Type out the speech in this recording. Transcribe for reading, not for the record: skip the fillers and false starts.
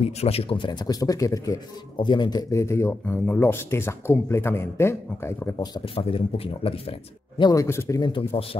Qui sulla circonferenza. Questo perché? Perché ovviamente, vedete, io non l'ho stesa completamente, ok, proprio apposta per far vedere un pochino la differenza. Mi auguro che questo esperimento vi possa